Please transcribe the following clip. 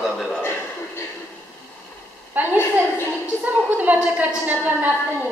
Damy radę. Panie Selznick, czy samochód ma czekać na pana w